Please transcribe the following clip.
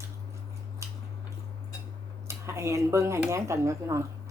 ให้เห็นเบิ่งให้แย้งกันนะพี่น้อง